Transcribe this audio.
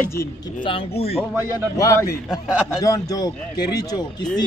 Kipsangui. Oh, maienda Dubai. Wapi? Don't joke. Kericho, Kisii.